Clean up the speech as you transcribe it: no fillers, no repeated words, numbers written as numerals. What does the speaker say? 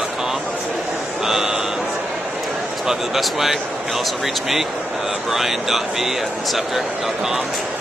Com. That's probably the best way. You can also reach me, brian.v@inceptor.com.